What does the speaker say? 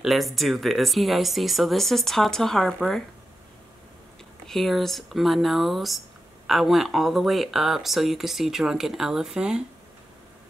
Let's do this. You guys see, so this is Tata Harper. Here's my nose. I went all the way up so you can see Drunken Elephant.